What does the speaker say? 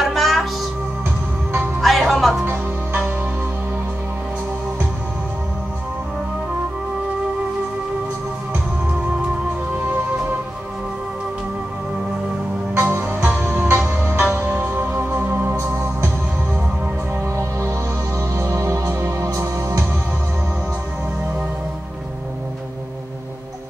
Farmář a jeho matka.